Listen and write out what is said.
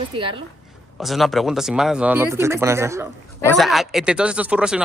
Investigarlo. O sea, es una pregunta sin más, no te tienes que poner a hacer. O sea, entre todos estos furros hay una